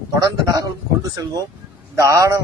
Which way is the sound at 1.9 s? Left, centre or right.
Right.